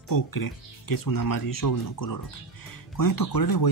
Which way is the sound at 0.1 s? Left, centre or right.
Left.